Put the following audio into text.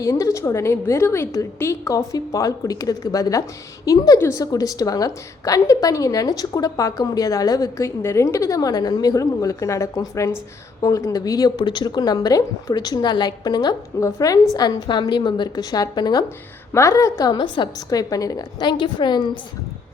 எந்திரிச்ச உடனே வெறும் வயிற்றுல டீ, காஃபி, பால் குடிக்கிறதுக்கு பதிலாக இந்த ஜூஸை குடிச்சிட்டு வாங்க. கண்டிப்பாக நீங்கள் நினச்சி கூட பார்க்க முடியாத அளவுக்கு இந்த ரெண்டு விதமான நன்மைகளும் உங்களுக்கு நடக்கும் ஃப்ரெண்ட்ஸ். உங்களுக்கு இந்த வீடியோ பிடிச்சிருக்கும் நம்புகிறேன். பிடிச்சிருந்தா லைக் பண்ணுங்கள். உங்கள் friends and family மெம்பருக்கு share பண்ணுங்கள். மறக்காமல் சப்ஸ்கிரைப் பண்ணிடுங்க. Thank you friends.